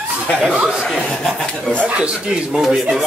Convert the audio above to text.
That's just Ski's movie.